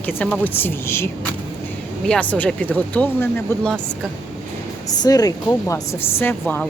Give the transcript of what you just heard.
Це, мабуть, свіжі. М'ясо вже підготовлене, будь ласка. Сири, ковбаси, все вал.